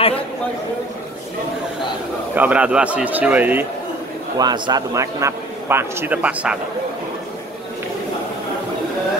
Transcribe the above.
O Cobrador assistiu aí o azar do Mike na partida passada.